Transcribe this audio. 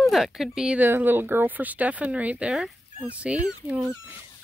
That could be the little girl for Stefan right there. We'll see. You'll